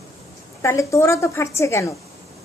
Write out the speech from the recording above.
তাহলে তোরা তো ফাটছে কেন?